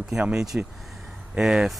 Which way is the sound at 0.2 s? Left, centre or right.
Centre.